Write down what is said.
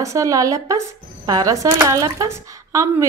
Parasaurolophus, Parasaurolophus.